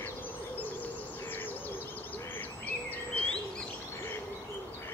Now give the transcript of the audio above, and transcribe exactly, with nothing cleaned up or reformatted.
(no speech)